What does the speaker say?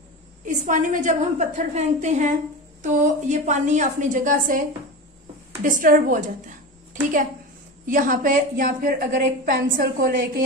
इस पानी में जब हम पत्थर फेंकते हैं तो ये पानी अपनी जगह से डिस्टर्ब हो जाता है, ठीक है। यहाँ पे या फिर अगर एक पेंसिल को लेके।